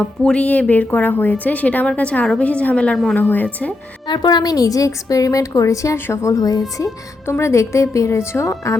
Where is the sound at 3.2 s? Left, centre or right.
Left.